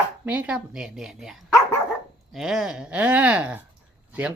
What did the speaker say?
แม่ครับ เนี่ย เนี่ย เนี่ย เออ เออ เสียง